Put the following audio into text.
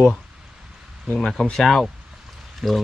Nhưng mà không sao. Đường.